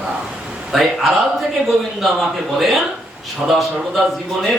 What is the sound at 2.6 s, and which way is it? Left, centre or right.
Speech, centre.